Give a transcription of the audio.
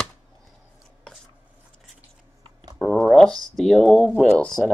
Rough Steel Wilson.